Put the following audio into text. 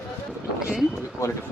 ওকে। খুবই কোয়ালিটি।